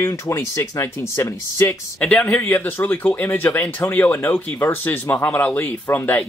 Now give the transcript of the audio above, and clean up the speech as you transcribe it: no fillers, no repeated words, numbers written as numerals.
June 26, 1976. And down here you have this really cool image of Antonio Inoki versus Muhammad Ali from that